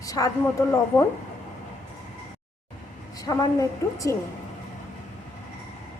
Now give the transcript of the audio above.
স্বাদ মতো লবণ, সামান্য একটু চিনি।